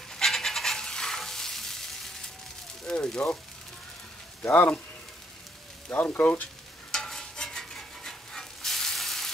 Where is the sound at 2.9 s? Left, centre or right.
Centre.